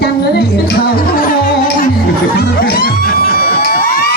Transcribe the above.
จังแล้วเนี่ย เขา